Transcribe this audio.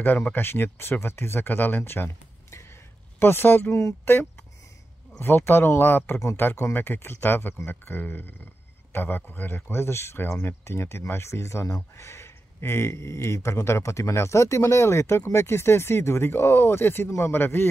Entregar uma caixinha de preservativos a cada alentejano. Passado um tempo, voltaram lá a perguntar como é que aquilo estava, como é que estava a correr as coisas, se realmente tinha tido mais filhos ou não. E perguntaram para o Tio Manel: "Ah, Tio Manel, então como é que isso tem sido?" Eu digo: "Oh, tem sido uma maravilha.